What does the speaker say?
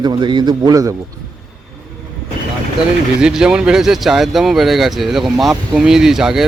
তোমাদের কিন্তু বলে দেবো। ডাক্তারের ভিজিট যেমন বেড়েছে, চায়ের দামও বেড়ে গেছে। দেখো মাপ কমিয়ে দিয়েছে, আগের।